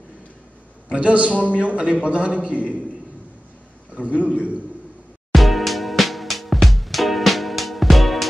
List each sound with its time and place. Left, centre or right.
0.8 s a man's voice: right
3.9 s a man's voice: right
5.3 s music: centre